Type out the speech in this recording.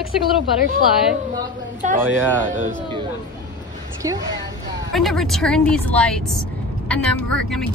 Looks like a little butterfly. Oh yeah, that is cute. It's cute. I'm going to return these lights and then we're going to